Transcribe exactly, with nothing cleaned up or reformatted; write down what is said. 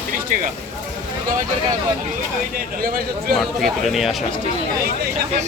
মাঠ থেকে তুলে নিয়ে আসা।